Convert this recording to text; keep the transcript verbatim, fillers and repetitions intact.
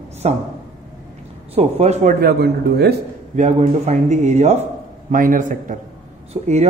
Sum. So first what we are going to do is we are going to find the area of minor sector. So area